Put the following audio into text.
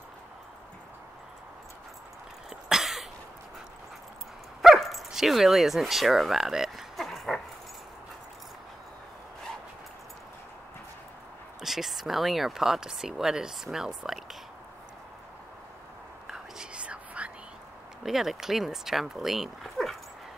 She really isn't sure about it. She's smelling her paw to see what it smells like. Oh, she's so funny. We got to clean this trampoline.